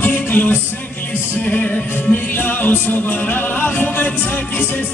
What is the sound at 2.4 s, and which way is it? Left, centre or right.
Music, left.